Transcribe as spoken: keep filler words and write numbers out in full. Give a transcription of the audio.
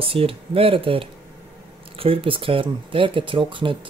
Das hier wäre der Kürbiskern, der getrocknet.